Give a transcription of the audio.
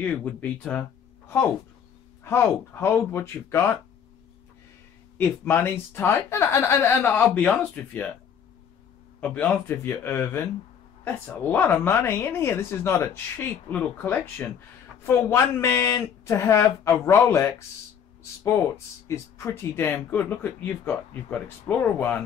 You would be to hold, hold, hold what you've got. If money's tight, and I'll be honest with you, Irvin, that's a lot of money in here. This is not a cheap little collection. For one man to have a Rolex Sports is pretty damn good. Look at, you've got Explorer 1.